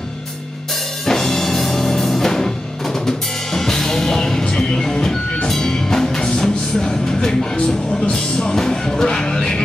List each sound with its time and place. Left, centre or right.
1.0 s music: centre